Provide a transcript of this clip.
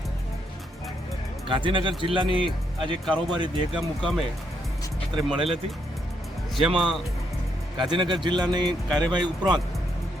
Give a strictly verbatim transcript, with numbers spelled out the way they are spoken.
ગાંધીનગર જિલ્લાની આજે કારોબારી દહેગામ મુકામે અત્રે મળેલ હતી, જેમાં ગાંધીનગર જિલ્લાની કાર્યવાહી ઉપરાંત.